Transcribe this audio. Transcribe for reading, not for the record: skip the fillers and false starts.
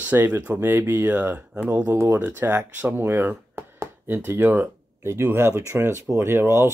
Save it for maybe an overlord attack somewhere into Europe. They do have a transport here also.